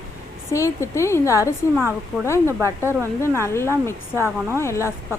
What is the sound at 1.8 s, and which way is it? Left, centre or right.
A woman's voice, centre.